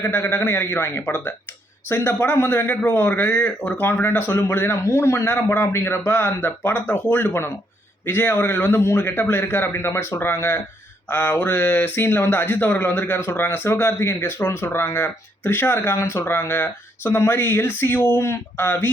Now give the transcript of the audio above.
டக்கு டக்குன்னு இறக்கிடுவாங்க படத்தை. ஸோ இந்த படம் வந்து வெங்கட் பிரபு அவர்கள் ஒரு கான்ஃபிடென்ட்டாக சொல்லும் பொழுது, ஏன்னா 3 மணி நேரம் படம் அப்படிங்கிறப்ப அந்த படத்தை ஹோல்டு பண்ணணும். விஜய் அவர்கள் வந்து 3 கெட்டப்பில் இருக்கார் அப்படின்ற மாதிரி சொல்கிறாங்க. ஒரு சீனில் வந்து அஜித் அவர்கள் வந்திருக்காருன்னு சொல்கிறாங்க, சிவகார்த்திகேயன் கெஸ்ட் ரோல்னு சொல்கிறாங்க, த்ரிஷா இருக்காங்கன்னு சொல்கிறாங்க. ஸோ இந்த மாதிரி எல்சியூவும்.